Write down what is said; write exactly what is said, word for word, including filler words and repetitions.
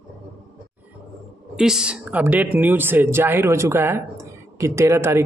इस update news से जाहिर हो चुका है कि तेरह तारीख।